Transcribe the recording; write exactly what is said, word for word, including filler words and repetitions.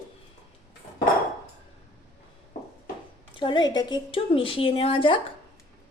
চলো এটাকে একটু মিশিয়ে নেওয়া যাক।